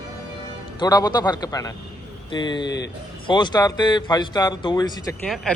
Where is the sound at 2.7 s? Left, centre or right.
Left.